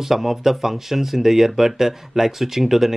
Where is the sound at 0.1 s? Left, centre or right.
Centre.